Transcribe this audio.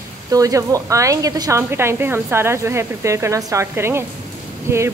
तो जब वो आएंगे तो शाम के टाइम पे हम सारा जो है प्रिपेयर करना स्टार्ट करेंगे। फिर।